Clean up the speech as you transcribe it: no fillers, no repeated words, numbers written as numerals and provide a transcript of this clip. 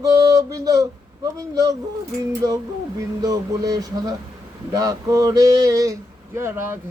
গোবিন্দ গোবিন্দ গোবিন্দ গোবিন্দ বলে সদা ডাকরে। জয় রাধে।